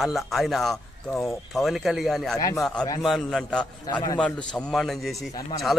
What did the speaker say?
ఆయన పవన్ కళ్యాణ్ అభిమానులంట, అభిమానులు సమ్మానం చేసి చాలా.